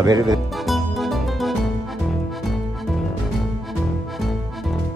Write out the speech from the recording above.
Ver.